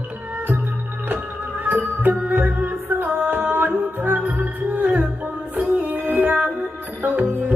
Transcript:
กำนันสอนทำชื่อผมเสียงต้อง